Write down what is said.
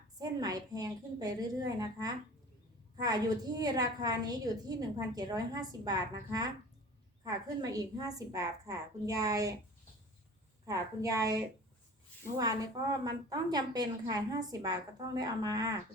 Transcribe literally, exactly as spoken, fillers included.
เส้นไหมแพงขึ้นไปเรื่อยๆนะคะ ค่ะอยู่ที่ราคานี้อยู่ที่ หนึ่งพันเจ็ดร้อยห้าสิบ บาทนะคะ ค่ะขึ้นมาอีก ห้าสิบ บาทค่ะ คุณยาย ค่ะ คุณยาย เมื่อวานนี้ก็มันต้องจำเป็นค่ะ ห้าสิบ บาทก็ต้องได้เอามา